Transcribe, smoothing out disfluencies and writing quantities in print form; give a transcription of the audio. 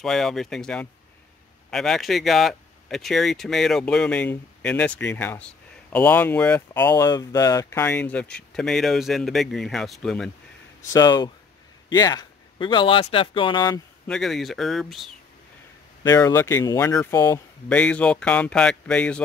Why everything's down. I've actually got a cherry tomato blooming in this greenhouse, along with all of the kinds of tomatoes in the big greenhouse blooming. So yeah, we've got a lot of stuff going on. Look at these herbs. They are looking wonderful. Basil, compact basil.